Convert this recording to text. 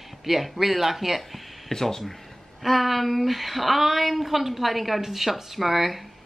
But yeah, really liking it. It's awesome. I'm contemplating going to the shops tomorrow.